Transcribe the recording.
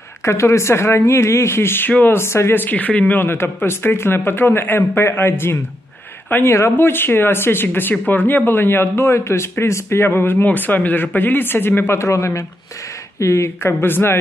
Которые сохранили их еще с советских времен. Это строительные патроны МП-1. Они рабочие, осечек до сих пор не было ни одной. То есть, в принципе, я бы мог с вами даже поделиться этими патронами. И как бы знаю.